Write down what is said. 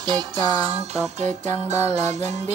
Kecang tokecang balagendi.